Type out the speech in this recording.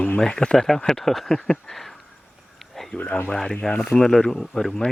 ഉമ്മയൊക്കെ തരാം കേട്ടോ. ഇവിടെ ആകുമ്പോൾ ആരും കാണത്തൊന്നുമല്ല. ഒരു ഉമ്മ.